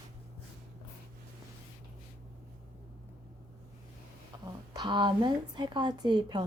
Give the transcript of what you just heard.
다음은 세 가지.